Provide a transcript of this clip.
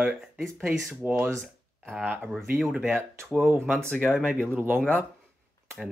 This piece was revealed about 12 months ago, maybe a little longer, and